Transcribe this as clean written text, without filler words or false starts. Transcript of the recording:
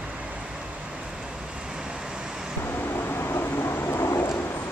(no speech)